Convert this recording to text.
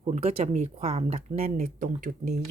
คุณก็จะมีความหนักแน่นในตรงจุดนี้